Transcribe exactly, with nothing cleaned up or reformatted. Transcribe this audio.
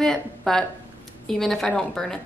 It, but even if I don't burn it.